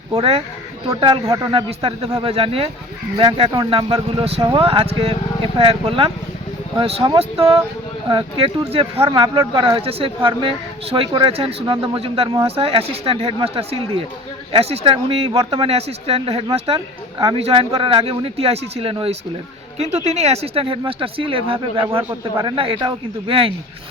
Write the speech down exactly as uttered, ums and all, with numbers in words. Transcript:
করে টোটাল ঘটনা বিস্তারিতভাবে জানিয়ে ব্যাঙ্ক অ্যাকাউন্ট নাম্বারগুলো সহ আজকে এফআইআর করলাম। আহ, সমস্ত আহ, কেটুর যে ফর্ম আপলোড করা হয়েছে, সেই ফর্মে সই করেছেন সুনন্দ মজুমদার মহাশয় assistant headmaster seal দিয়ে। অ্যাসিস্ট্যান্ট, উনি বর্তমানে অ্যাসিস্ট্যান্ট হেডমাস্টার, আমি জয়েন করার আগে উনি টিআইসি ছিলেন ওই স্কুলের। কিন্তু তিনি assistant headmaster seal এভাবে ব্যবহার করতে পারেন না, এটাও কিন্তু বেআইনি।